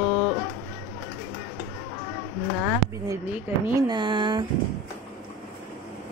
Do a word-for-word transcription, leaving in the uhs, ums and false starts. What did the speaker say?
Na binili kanina.